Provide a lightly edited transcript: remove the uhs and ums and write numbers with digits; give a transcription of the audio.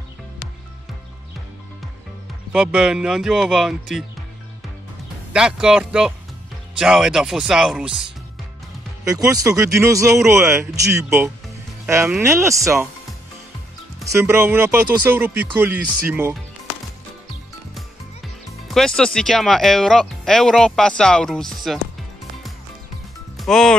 Va bene, andiamo avanti. D'accordo. Ciao, Edaphosaurus. E questo che dinosauro è, Gibo? Non lo so. Sembrava un apatosauro piccolissimo. Questo si chiama Europasaurus. Oh,